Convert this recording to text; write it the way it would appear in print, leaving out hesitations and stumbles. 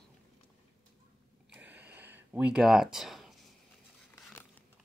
We got.